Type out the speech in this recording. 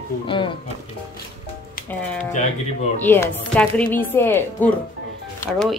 Okay. Jaggery powder. Yes, jaggery we say gur. Okay. Aro.